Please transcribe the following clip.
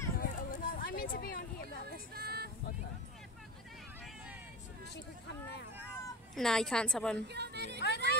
No, I'm meant to be on here, but okay. She could come now. No, you can't sub on.